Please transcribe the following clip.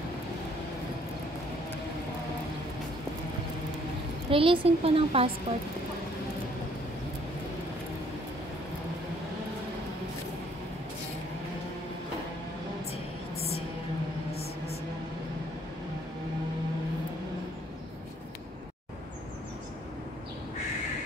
Releasing po ng passport.